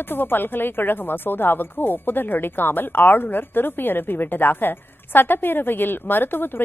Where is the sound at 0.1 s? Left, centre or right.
Left.